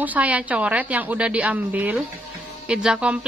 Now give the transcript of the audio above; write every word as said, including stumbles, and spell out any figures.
Saya coret yang udah diambil. Pizza komplit.